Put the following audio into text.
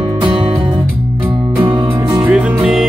It's driven me.